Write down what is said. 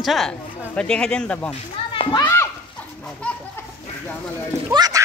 छ, खै देखाइदियो नि त बम।